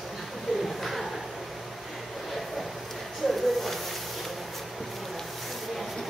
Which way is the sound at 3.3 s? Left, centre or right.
Centre.